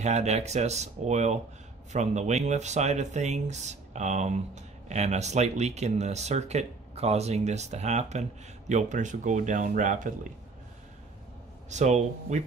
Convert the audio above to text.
Had excess oil from the winglift side of things, and a slight leak in the circuit causing this to happen, the openers would go down rapidly. So we